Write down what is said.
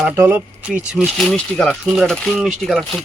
কালারটা হলো পিচ মিষ্টি মিষ্টি কালার, সুন্দর একটা পিঙ্ক মিষ্টি কালার।